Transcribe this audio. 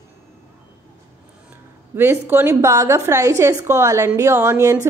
వేసుకొని బాగా ఫ్రై చేసుకోవాలండి ఆనియన్స్.